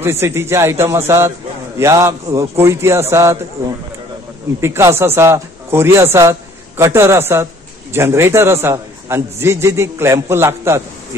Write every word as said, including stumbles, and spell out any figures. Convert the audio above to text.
इलेक्ट्रिसिटीचे item आसात, ह्या कोयती आसात, पिकास आसा, खोरी आसात, कटर आसात, जनरेटर आसा आनी जी जी ती क्लॅम्प लागतात.